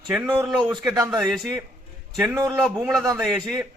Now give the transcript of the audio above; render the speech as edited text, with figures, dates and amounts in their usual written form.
చెన్నూరులో ఉసుక దందా చేసి, చెన్నూరులో భూముల దందా చేసి.